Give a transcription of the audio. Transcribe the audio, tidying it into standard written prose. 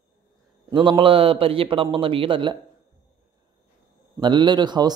ഇന്ന് നമ്മൾ പരിചയപ്പെടാൻ പോകുന്ന വീടല്ല, നല്ലൊരു ഹൗസ്.